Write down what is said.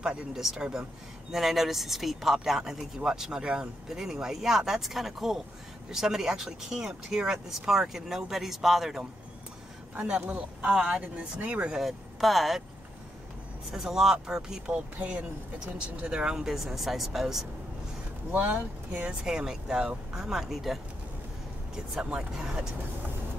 I didn't disturb him. And then I noticed his feet popped out, and I think he watched my drone. But anyway, yeah, that's kind of cool. There's somebody actually camped here at this park, and nobody's bothered them. I find that a little odd in this neighborhood, but it says a lot for people paying attention to their own business, I suppose. Love his hammock, though. I might need to get something like that.